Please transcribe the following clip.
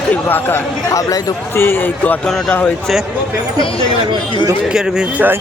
বাঁকা হাবড়ায় ঢুকছি, এই ঘটনাটা হয়েছে, দুঃখের বিষয়।